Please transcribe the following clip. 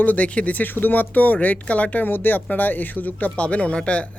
দেখিয়ে দিচ্ছি, শুধুমাত্র রেড কালারটার মধ্যে আপনারা এই সুযোগটা পাবেন। ওনাটা।